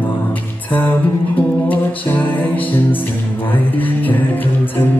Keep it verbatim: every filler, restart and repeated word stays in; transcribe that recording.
ทำหัวใจฉันสั่นไหวแค่คำธรรม